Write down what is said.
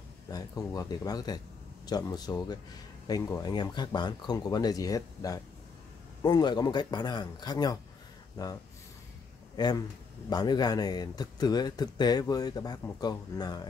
Đấy, không phù hợp thì các bác có thể chọn một số cái kênh của anh em khác bán, không có vấn đề gì hết. Đấy, mỗi người có một cách bán hàng khác nhau. Đó. Em bán bếp ga này thực tế với các bác một câu là.